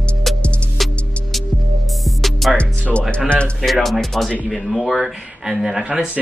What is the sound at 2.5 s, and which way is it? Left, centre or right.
Music, left.